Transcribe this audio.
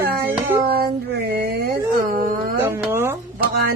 500. Oh. Tamo? Baka.